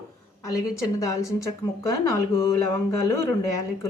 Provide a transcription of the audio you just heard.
అలాగే చిన్న దాల్చిన చెక్క ముక్క, 4 లవంగాలు, 2 యాలకులు.